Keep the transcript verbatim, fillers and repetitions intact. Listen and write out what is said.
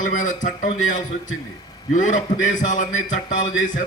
మీద చట్టం చేయాల్సి వచ్చింది. యూరప్ దేశాలన్నీ చట్టాలు చేసే.